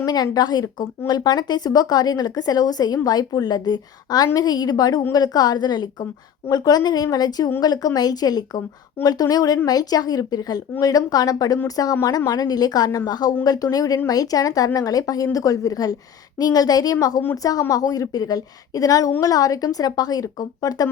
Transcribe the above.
நன்றாக இருக்கும். உங்கள் பணத்தை சுப காரியங்களுக்கு செலவு செய்யும் வாய்ப்பு உள்ளது. ஆன்மீக ஈடுபாடு உங்களுக்கு ஆறுதல் அளிக்கும். உங்கள் குழந்தைகளின் வளர்ச்சி உங்களுக்கு மகிழ்ச்சி அளிக்கும். உங்கள் துணையுடன் மகிழ்ச்சியாக இருப்பீர்கள். உங்களிடம் காணப்படும் உற்சாகமான மனநிலை காரணமாக உங்கள் துணையுடன் மகிழ்ச்சியான தருணங்களை பகிர்ந்து கொள்வீர்கள். நீங்கள் தைரியமாகவும் உற்சாகமாகவும் இருப்பீர்கள். இதனால் உங்கள் ஆரோக்கியம் சிறப்பாக இருக்கும்.